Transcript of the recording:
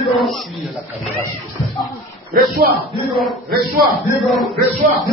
Suis la caméra, s'il te plaît. Reçois. Reçois. Reçois.